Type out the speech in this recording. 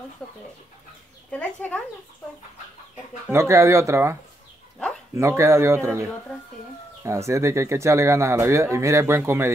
Mucho que le eche ganas, pues. Porque No queda de otra, ¿va? ¿Ah? No queda de otra, sí. Así es de que hay que echarle ganas a la vida. Y mira, es buen comediante.